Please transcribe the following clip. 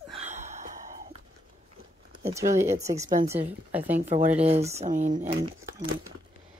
It's expensive, I think, for what it is. I mean, and I mean,